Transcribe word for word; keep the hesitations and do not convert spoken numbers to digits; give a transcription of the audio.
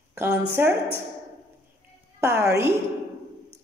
Concert, party,